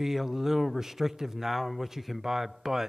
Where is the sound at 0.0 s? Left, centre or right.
Centre.